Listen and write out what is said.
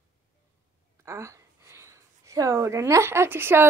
So the next episode.